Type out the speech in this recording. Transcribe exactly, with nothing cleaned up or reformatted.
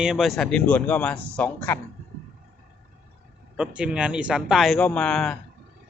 บริษัทดินด่วนก็มาสองคัน รถทีมงานอีสานใต้ก็มา